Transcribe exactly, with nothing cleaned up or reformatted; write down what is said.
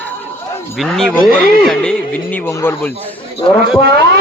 Winnie Ongole bulls అండి, Winnie Ongole bulls.